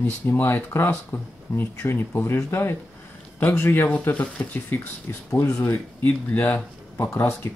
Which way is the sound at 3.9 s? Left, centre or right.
Left.